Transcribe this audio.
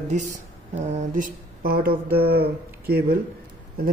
This part of the cable, and then.